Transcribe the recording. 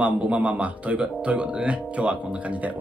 まあまあまあ、ということでね、今日はこんな感じで。